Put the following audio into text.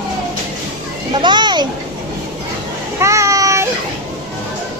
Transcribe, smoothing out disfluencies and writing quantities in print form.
Bye-bye. Hi.